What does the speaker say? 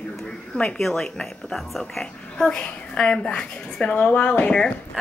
Might be a late night, but that's okay. Okay, I am back. It's been a little while later.